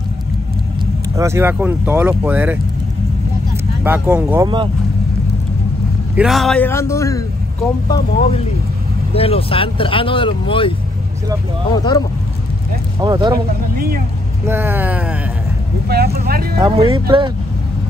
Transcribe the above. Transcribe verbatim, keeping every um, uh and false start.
Ahora sí va con todos los poderes. Va con goma. Mira, va llegando el compa Mowgli de los Antres. Ah, no, de los Mois. Vámonos, autódromo. ¿Eh? Vámonos, autódromo. El niño. Nah. Voy para allá por el barrio. Está muy ple.